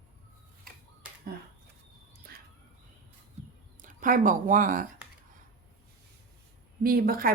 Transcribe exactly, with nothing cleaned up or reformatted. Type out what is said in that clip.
ไพ่บอกว่า มีใคร